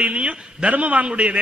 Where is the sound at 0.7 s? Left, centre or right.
Right.